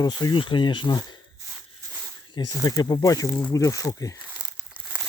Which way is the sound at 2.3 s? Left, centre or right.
Left.